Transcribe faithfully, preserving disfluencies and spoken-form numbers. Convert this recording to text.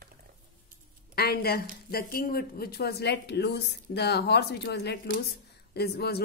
And uh, the king which, which was let loose, the horse which was let loose is was.